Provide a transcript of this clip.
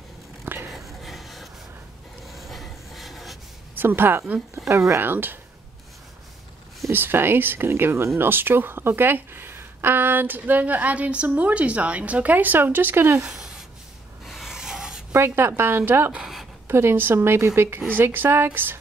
Some pattern around his face. Going to give him a nostril, okay? And then I'm going to add in some more designs, okay? So I'm just going to break that band up, put in some maybe big zigzags.